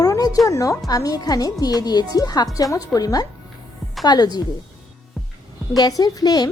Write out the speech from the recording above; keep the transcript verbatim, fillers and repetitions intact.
ফোড়নের জন্য আমি এখানে দিয়ে দিয়েছি হাফ চামচ পরিমাণ কালো জিরে। গ্যাসের ফ্লেম।